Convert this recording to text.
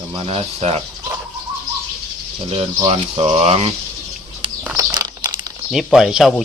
สมณศักดิ์ เจริญพรสอง นี้ปล่อยเช่าบู